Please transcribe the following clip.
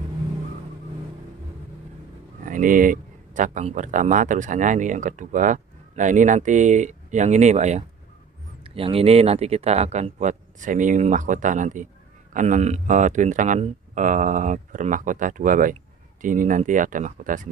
Nah, ini cabang pertama, terusannya ini yang kedua. Nah, ini nanti yang ini Pak ya. Yang ini nanti kita akan buat semi mahkota nanti. Kan twin trunk kan bermahkota dua Pak ya. Di ini nanti ada mahkota sendiri.